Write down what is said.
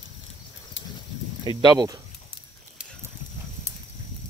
He doubled.